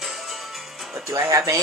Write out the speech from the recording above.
But do I have